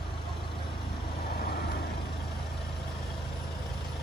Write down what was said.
(no speech)